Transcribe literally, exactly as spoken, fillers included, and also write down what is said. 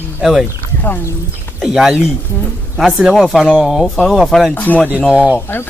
Ɛwɛ. Yali. Na sile wo fa no, wo fa wo fa na ntimo de no.